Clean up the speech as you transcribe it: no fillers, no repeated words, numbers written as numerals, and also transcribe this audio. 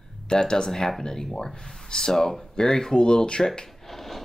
That doesn't happen anymore. So very cool little trick.